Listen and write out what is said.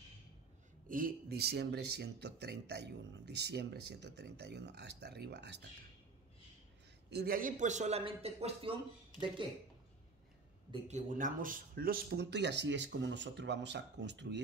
Y diciembre 131, diciembre 131, hasta arriba, hasta acá. Y de ahí pues solamente cuestión de qué? De que unamos los puntos y así es como nosotros vamos a construir.